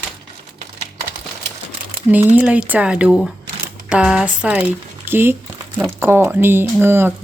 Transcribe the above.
นี่เลยจ้าดู ตาใสกิ๊ก แล้วก็นี่เหงือก